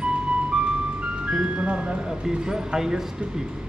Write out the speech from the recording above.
Peep എന്ന് പറഞ്ഞാൽ peep, highest peep.